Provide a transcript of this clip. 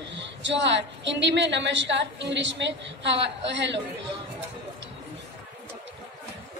जोहार, हिंदी में नमस्कार, इंग्लिश में हेलो।